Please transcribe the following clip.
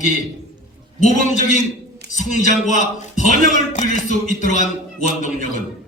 모범적인 성장과 번영을 누릴 수 있도록 한 원동력은.